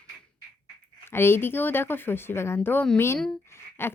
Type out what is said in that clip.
আর এইদিকেও দেখো সর্ষে বাগান। তো মেন।